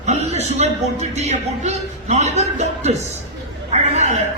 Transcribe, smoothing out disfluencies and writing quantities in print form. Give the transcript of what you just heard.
நல்ல சுகர் போட்டு டீயை போட்டு 4 பேர் டாக்டர்ஸ் அழகா.